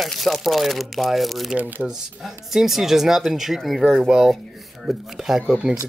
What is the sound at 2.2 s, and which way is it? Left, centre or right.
Speech, centre.